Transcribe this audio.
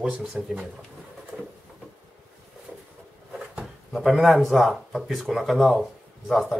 8 сантиметров. Напоминаем за подписку на канал, за оставление.